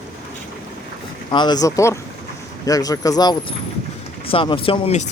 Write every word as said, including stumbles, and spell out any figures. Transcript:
Але затор, як вже казав, от саме в цьому місці.